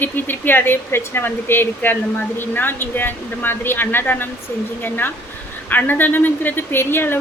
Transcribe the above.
திருப்பி திருப்பி அதே பிரச்சனை வந்துகிட்டே இருக்குது. அந்த மாதிரினா நீங்கள் இந்த மாதிரி அன்னதானம் செஞ்சீங்கன்னா, அன்னதானம்ங்கிறது பெரிய அளவு.